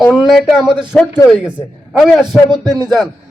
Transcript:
অন্যায়টা আমাদের সহ্য হয়ে গেছে। আমি আশরাফুদ্দিন নিজান।